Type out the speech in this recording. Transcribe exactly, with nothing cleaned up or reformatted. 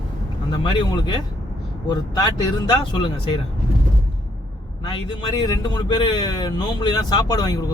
அந்த மாதிரி உங்களுக்கு ஒரு தாட் இருந்தால் சொல்லுங்கள், செய்கிறேன். நான் இது மாதிரி ரெண்டு மூணு பேர் நோம்புலாம் சாப்பாடு வாங்கி கொடுக்க.